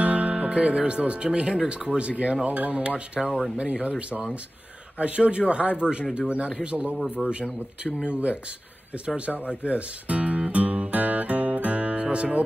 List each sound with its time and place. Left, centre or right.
0.0 s music: right
0.3 s speech: right
3.2 s speech: centre
3.5 s speech: right
4.9 s speech: right
7.2 s speech: centre
7.8 s speech: right
9.7 s guitar: right